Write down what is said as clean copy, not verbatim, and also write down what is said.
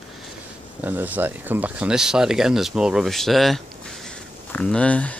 Then there's like, you come back on this side again, there's more rubbish there and there.